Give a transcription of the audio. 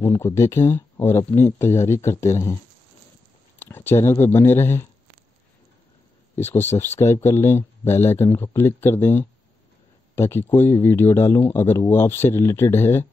उनको देखें और अपनी तैयारी करते रहें। चैनल पर बने रहें, इसको सब्सक्राइब कर लें, बेल आइकन को क्लिक कर दें ताकि कोई भी वीडियो डालूं अगर वो आपसे रिलेटेड है।